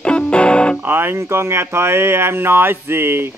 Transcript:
Anh có nghe thấy em nói gì?